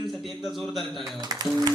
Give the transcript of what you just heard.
साठी एकदा जोरदार टाळ्या.